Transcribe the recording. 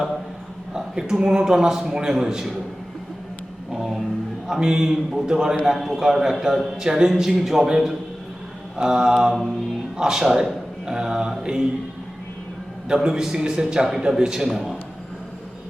একটু মনোটনাস মনে হয়েছিল। আমি বলতে পারেন এক প্রকার একটা চ্যালেঞ্জিং জবের আশায় এই WBCS এর চাকরিটা বেছে নেওয়া।